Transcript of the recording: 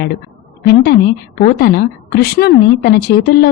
వెంటనే పోతన కృష్ణుణ్ణి తన చేతుల్లో.